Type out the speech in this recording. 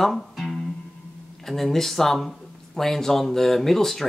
And then this thumb lands on the middle string.